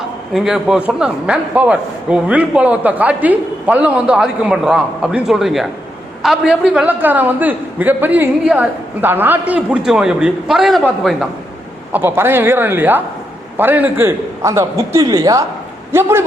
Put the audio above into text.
நீங்க இப்போ சொன்ன man power, will பலவத்தை காட்டி பள்ளம் வந்து ஆதிக்கம் பண்றான் அப்படின்னு சொல்றீங்க. அப்படி எப்படி வெள்ளக்காரன் வந்து மிகப்பெரிய இந்தியா இந்த நாட்டையே பிடிச்சவன் எப்படி பறையனை பார்த்து பயந்தான்? அப்ப பறையன் வீரன் இல்லையா? பறையனுக்கு அந்த புத்தி இல்லையா? எப்படி?